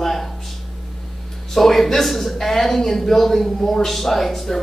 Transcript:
Lapse. So if this is adding and building more sites, they're